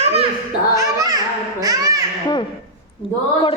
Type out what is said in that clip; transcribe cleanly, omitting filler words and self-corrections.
ವಿಸ್ತಾರ ಮಾಡ್ತಾರ. ದೋಷ.